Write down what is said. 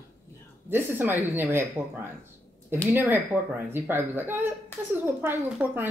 No. This is somebody who's never had pork rinds. If you never had pork rinds, you probably be like, oh, this is probably what pork rinds.